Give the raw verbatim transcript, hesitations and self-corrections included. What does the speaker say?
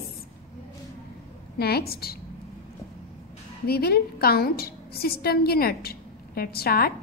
Next, we will count system unit. Let's start.